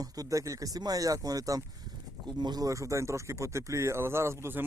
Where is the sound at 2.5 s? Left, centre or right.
Right.